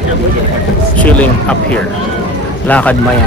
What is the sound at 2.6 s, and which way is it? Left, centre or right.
Speech, centre.